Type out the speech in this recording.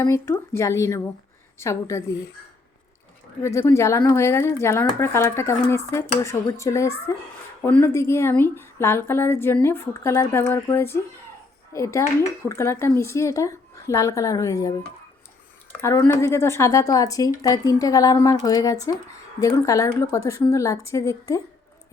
আমি একটু জ্বালিয়ে নেব সাবুটা দিয়ে। এবার দেখুন জ্বালানো হয়ে গেছে। জ্বালানোর পরে কালারটা কেমন এসছে, পুরো সবুজ চলে এসছে। অন্যদিকে আমি লাল কালারের জন্যে ফুড কালার ব্যবহার করেছি। এটা আমি ফুড কালারটা মিশিয়ে এটা লাল কালার হয়ে যাবে। আর অন্যদিকে তো সাদা তো আছেই, তাই তিনটে কালার আমার হয়ে গেছে। দেখুন কালারগুলো কত সুন্দর লাগছে দেখতে।